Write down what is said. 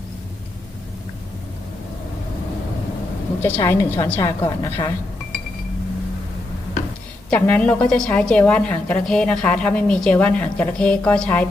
มุกจะใช้1ช้อนชาก่อนนะคะ จากนั้นเราก็จะใช้เจลว่านหางจระเข้นะคะ ถ้าไม่มีเจลว่านหางจระเข้ก็ใช้